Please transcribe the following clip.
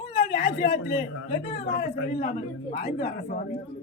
உங்களுடைய ஆசீர்வாதத்திலே எந்த விதமான குறையில்லாமல் வாழ்ந்து வர சுவாமி.